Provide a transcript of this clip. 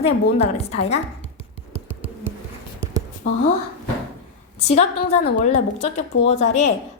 선생님 뭐 온다 그랬지, 다이나? 어? 지각동사는 원래 목적격 보어 자리에.